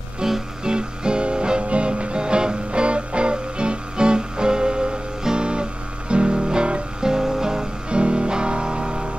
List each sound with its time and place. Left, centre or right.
0.2 s music: right
7.1 s music: centre
7.9 s music: right